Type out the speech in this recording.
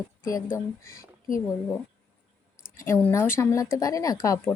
সত্যি একদম কি বলবো, ওড়নাও সামলাতে পারি না, কাপড়।